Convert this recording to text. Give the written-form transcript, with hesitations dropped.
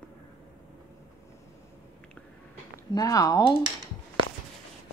Now,